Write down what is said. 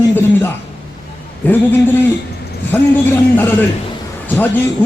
들입니다. 외국인들이 한국이란 나라를 자기.